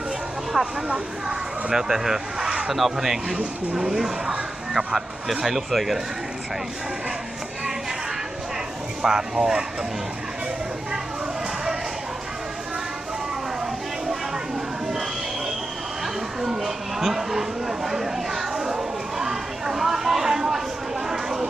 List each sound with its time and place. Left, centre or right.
0.6 s speech: centre
9.0 s speech: centre
16.4 s a sound: centre